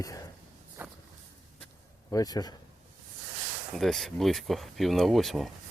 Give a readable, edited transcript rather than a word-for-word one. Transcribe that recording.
Вечір десь близько 7:30.